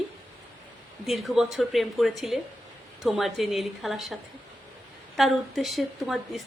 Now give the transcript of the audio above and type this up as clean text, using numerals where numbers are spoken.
দীর্ঘ বছর প্রেম করেছিলে তোমার যে নেলি খালার সাথে, তার উদ্দেশ্যে তোমার।